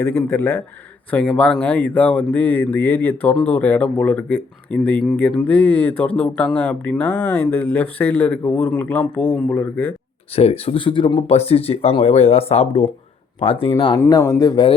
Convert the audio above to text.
எதுக்குன்னு தெரில. ஸோ இங்கே பாருங்கள், இதான் வந்து இந்த ஏரியை திறந்து விட்ற இடம் போல் இருக்குது. இங்கேருந்து திறந்து விட்டாங்க அப்படின்னா இந்த லெஃப்ட் சைடில் இருக்க ஊருங்களுக்கெல்லாம் போகும் போல் இருக்குது. சரி, சுற்றி சுற்றி ரொம்ப பசிச்சு, வாங்க ஏதாவது சாப்பிடுவோம். பார்த்தீங்கன்னா அண்ணன் வந்து.